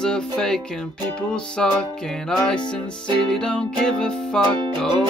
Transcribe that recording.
Are fake and people suck, and I sincerely don't give a fuck. Oh.